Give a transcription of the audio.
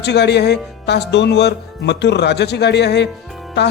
ची गाडी आहे. तास 2वर मथुर राजाची गाडी आहे. तास